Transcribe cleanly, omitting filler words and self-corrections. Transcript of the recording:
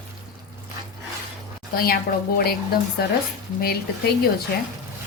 તો અહીંયા આપણો ગોળ એકદમ સરસ મેલ્ટ થઈ ગયો છે.